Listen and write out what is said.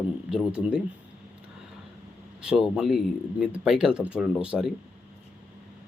జరుగుతుంది. సో మళ్ళీ మీ పైకి వెళ్తాం చూడండి ఒకసారి.